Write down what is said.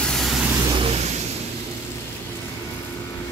(no speech)